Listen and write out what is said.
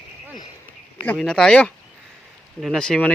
Uwi na tayo. Doon na si Manoy.